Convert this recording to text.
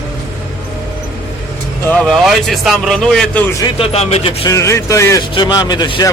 Dobra, ojciec tam bronuje to żyto, tam będzie pszenżyto, jeszcze mamy do siewu.